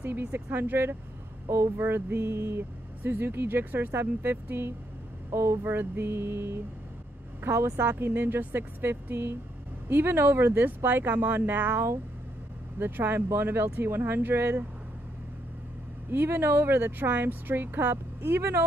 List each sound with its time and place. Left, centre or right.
0.0 s speech: right
1.5 s a sound: right
3.0 s speech: right
5.3 s a sound: right
7.4 s speech: right
16.1 s speech: right